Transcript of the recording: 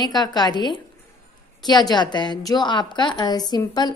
का कार्य किया जाता है। जो आपका सिंपल।